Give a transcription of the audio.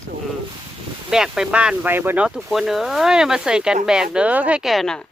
แบกไปบ้านไว้บ่เนาะทุกคนเอ้ยมาใส่กันแบกเด้อแค่แกน่ะ